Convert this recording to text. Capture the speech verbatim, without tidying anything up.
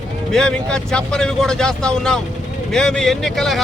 మేము ఇంకా చెప్పనివి కూడా చేస్తా ఉన్నాం. మేము ఎన్నికల.